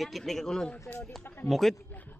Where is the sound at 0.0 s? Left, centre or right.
Centre.